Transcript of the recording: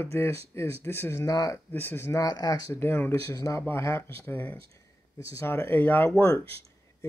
This is not accidental. This is not by happenstance. This is how the AI works. It